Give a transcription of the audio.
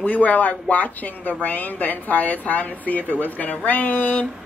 We were like watching the rain the entire time to see if it was gonna rain.